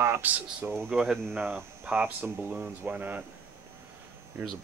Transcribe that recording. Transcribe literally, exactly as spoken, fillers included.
Pops. So we'll go ahead and uh, pop some balloons. Why not? Here's a